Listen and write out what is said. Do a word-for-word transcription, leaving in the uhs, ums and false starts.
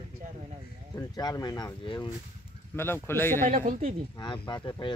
तीन चार महीना हो गए। मतलब खुला ही नहीं इससे पहले है। खुलती थी? हाँ, बातें पहले।